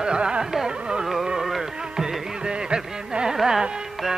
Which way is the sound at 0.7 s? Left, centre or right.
Right.